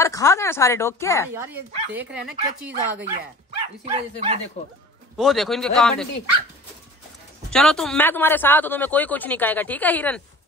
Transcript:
यार खा गए सारे डॉग क्या है? यार ये देख रहे हैं ना क्या चीज आ गई है, इसी वजह से। वो देखो, वो देखो इनके काम देखो। चलो तुम, मैं तुम्हारे साथ हूँ, तुम्हें कोई कुछ नहीं कहेगा, ठीक है हिरन।